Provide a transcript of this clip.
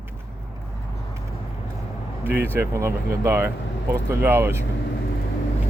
Дивіться, як вона виглядає. Просто лялечка.